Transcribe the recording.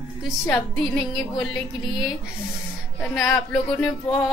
कुछ शब्द ही नहीं है बोलने के लिए ना। आप लोगों ने बहुत।